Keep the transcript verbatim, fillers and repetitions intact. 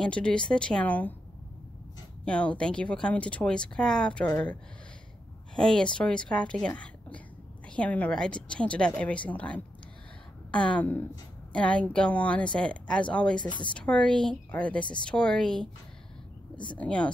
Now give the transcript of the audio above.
Introduce the channel. You know, thank you for coming to Tori's Craft, or hey, it's Tori's Craft again. I can't remember. I change it up every single time. Um, and I go on and say, as always, this is Tori, or this is Tori, you know,